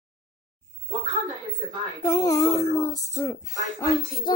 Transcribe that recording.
Wakanda has survived for so long by fighting.